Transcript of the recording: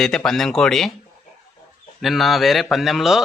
అయితే పందెం కోడి నిన్న వేరే పందెంలో.